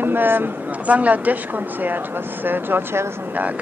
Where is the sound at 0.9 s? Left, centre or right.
Right.